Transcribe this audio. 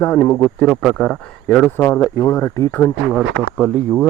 ನಿಮಗೆ ಗೊತ್ತಿರೋ ಪ್ರಕಾರ 2007ರ T20 world ಕಪ್ಪಲ್ಲಿ.